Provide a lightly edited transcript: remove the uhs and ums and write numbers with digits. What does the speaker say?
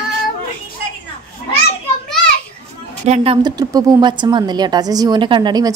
രണ്ടാമത്തെ ട്രിപ്പ് പോകുമ്പോൾ അച്ഛൻ വന്നില്ല കേട്ടോ. അച്ഛൻ ജീവന്റെ കണ്ണാടി വെച്ച്.